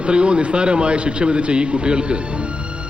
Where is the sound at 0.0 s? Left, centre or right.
Right.